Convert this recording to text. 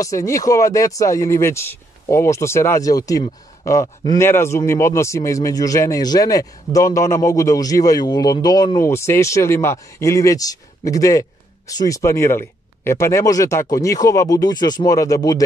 Se njihova deca ili već ovo što se rađa u tim nerazumnim odnosima između žene i žene, da onda ona mogu da uživaju u Londonu, u Sejšelima ili već gde su isplanirali. E pa ne može tako. Njihova budućnost mora da bude.